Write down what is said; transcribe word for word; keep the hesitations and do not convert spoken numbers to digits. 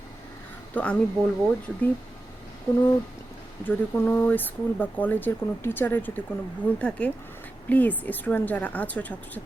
তো আমি বলবো, যদি কোনো যদি কোনো স্কুল বা কলেজের কোনো টিচারের যদি কোনো ভুল থাকে, প্লিজ স্টুডেন্ট যারা আছো, ছাত্রছাত্রী।